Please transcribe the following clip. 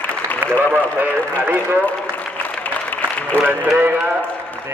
Le vamos a hacer a Nico una entrega.